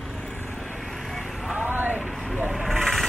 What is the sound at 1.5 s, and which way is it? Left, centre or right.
Vehicle, right.